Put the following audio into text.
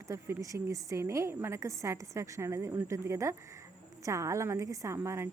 Finishing ఇస్తేనే మనకు satisfaction అనేది ఉంటుంది కదా. చాలామందికి సాంబార్ అంటే.